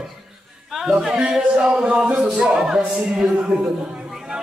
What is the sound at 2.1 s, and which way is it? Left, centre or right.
A man's voice, centre.